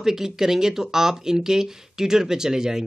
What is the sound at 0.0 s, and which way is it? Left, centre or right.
Speech, centre.